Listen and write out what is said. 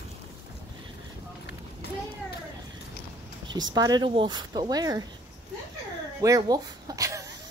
Where? She spotted a wolf, but where? There. Where, wolf?